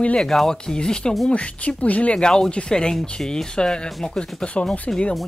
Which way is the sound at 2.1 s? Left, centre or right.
Centre.